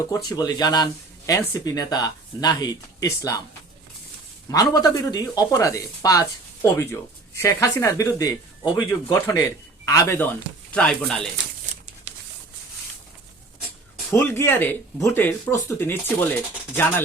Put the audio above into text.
করছি বলে জানান এনসিপি নেতা নাহিদ ইসলাম। মানবতা বিরোধী অপরাধে 5 অভিযোগ, শেখ হাসিনার বিরুদ্ধে অভিযোগ গঠনের আবেদন ট্রাইব্যুনালে। ফুল গিয়ারে ভোটের প্রস্তুতি নিচ্ছি বলে জানালেন।